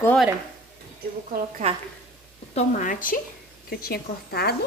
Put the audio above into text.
Agora, eu vou colocar o tomate que eu tinha cortado.